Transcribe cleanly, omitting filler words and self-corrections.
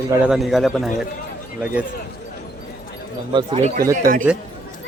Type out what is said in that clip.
गाड्या आता निघाल्या पण आहेत लगेच. नंबर सिलेक्ट केलेत त्यांचे.